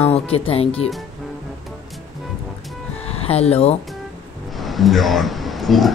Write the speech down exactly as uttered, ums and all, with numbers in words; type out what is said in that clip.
Okay, thank you. Hello. ഞാൻ.